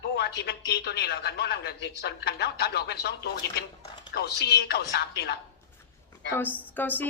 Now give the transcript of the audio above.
ผู้ว่าที่เป็นตีตัวนี้แหละกันบ่นั่นก็สิส่วนกันแล้วตัดออกเป็นสองตัวสิเป็น94 93นี่ล่ะ 94